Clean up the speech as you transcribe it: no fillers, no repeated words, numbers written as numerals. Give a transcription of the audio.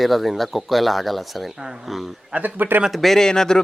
ಇರೋದ್ರಿಂದ ಕೊಕ್ಕೋ ಎಲ್ಲ ಆಗಲ್ಲ ಸರ್ ಇಲ್ಲಿ. ಅದಕ್ಕೆ ಬಿಟ್ರೆ ಮತ್ತೆ ಬೇರೆ ಏನಾದರೂ?